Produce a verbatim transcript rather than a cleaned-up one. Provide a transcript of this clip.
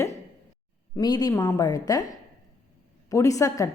மீதி மாம்பழத்தை பொடிசாக கட்.